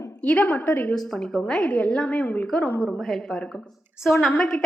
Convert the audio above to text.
இதை மட்டும் ரீயூஸ் பண்ணிக்கோங்க. இது எல்லாமே உங்களுக்கு ரொம்ப ரொம்ப ஹெல்ப்பாக இருக்கும். ஸோ நம்மக்கிட்ட.